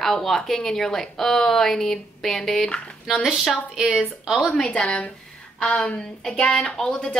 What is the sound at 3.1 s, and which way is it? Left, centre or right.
Speech, centre.